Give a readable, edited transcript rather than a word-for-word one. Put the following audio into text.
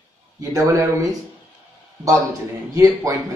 ये double arrow means बाद में चले हैं, ये पॉइंट।